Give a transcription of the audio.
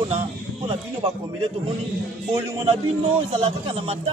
Mpona bino bacomédien, tomoni bolingo na bino ezala kaka na matanga.